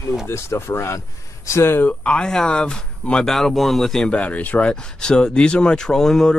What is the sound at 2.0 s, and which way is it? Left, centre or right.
Speech, centre.